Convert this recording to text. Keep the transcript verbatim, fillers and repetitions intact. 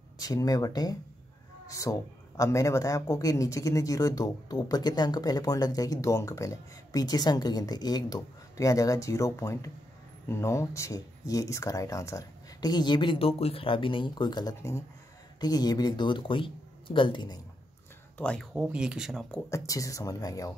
छियानवे बटे सौ। अब मैंने बताया आपको कि नीचे कितने जीरो है, दो, तो ऊपर कितने अंक पहले पॉइंट लग जाएगी, दो अंक पहले, पीछे से अंक गिनते एक दो, तो यहाँ जाएगा जीरो पॉइंट नौ छः, ये इसका राइट आंसर है। ठीक है, ये भी लिख दो, कोई खराबी नहीं, कोई गलत नहीं है। ठीक है, ये भी लिख दो तो कोई गलती नहीं है। तो I hope ये क्वेश्चन आपको अच्छे से समझ में आ गया होगा।